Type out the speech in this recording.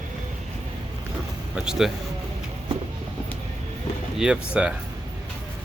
Бачите, є все.